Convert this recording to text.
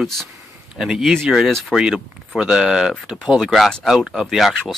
And the easier it is for you to pull the grass out of the actual